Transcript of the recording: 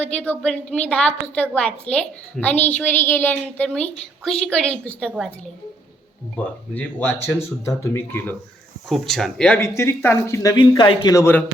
होती तोपर्यंत मी 10 पुस्तक वाचले आणि ईश्वरी गेल्यानंतर मी खुशीकडील पुस्तक वाचले. बर, म्हणजे वाचन सुद्धा तुम्ही केलं, खूप छान. या व्यतिरिक्त आणखी नवीन काय केलं बरं?